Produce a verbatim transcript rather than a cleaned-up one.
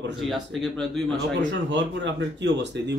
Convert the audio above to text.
জি, আজ থেকে প্রায় দুই মাস আগে। অপারেশন হওয়ার পরে আপনার কি অবস্থা? দুই